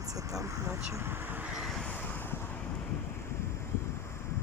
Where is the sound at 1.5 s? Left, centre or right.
Centre.